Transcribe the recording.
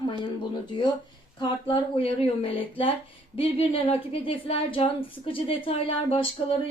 Yapmayın bunu diyor. Kartlar uyarıyor melekler. Birbirine rakip hedefler, can sıkıcı detaylar, başkaları.